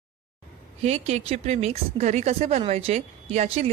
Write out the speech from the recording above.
हे केकचे premix घरी कसे बनवायचे याची.